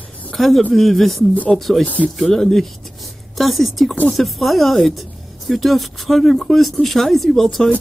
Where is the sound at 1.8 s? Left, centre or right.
Centre.